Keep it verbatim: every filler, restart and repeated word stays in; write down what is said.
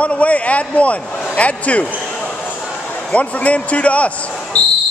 One away, add one, add two. One from them, two to us.